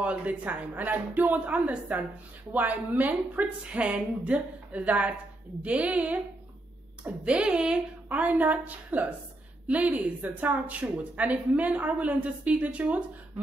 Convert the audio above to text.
All the time. And I don't understand why men pretend that they are not jealous. Ladies, talk truth. And if men are willing to speak the truth,